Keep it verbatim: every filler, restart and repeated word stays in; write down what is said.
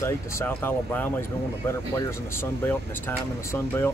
State to South Alabama. He's been one of the better players in the Sun Belt in his time in the Sun Belt.